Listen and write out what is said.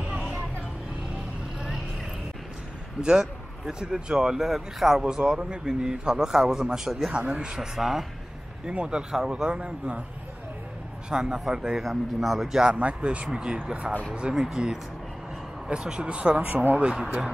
اینجا یه چیز جالب، این خربزه ها رو می‌بینید. حالا خربزه مشهدی همه می‌شناسن، این مدل خربزه رو نمی‌دونم چند نفر دقیقا می‌دونه. حالا گرمک بهش می‌گید یا خربزه می‌گید، اسمش دوست دارم شما بگید.